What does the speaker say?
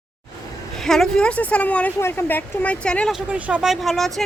Hello viewers, আসসালামু আলাইকুম, welcome back to my channel. আশা করি সবাই ভালো আছেন।